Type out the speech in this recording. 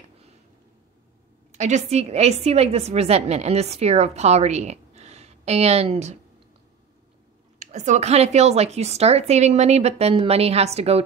I see like this resentment and this fear of poverty. And so it kind of feels like you start saving money, but then the money has to go